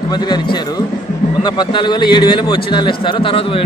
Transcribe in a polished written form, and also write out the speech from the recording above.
ముఖ్యమంత్రి గారు ఇచ్చారు. ఉన్న 14,000 7,000 వచ్చిన వాళ్ళు ఇస్తారు, తర్వాత.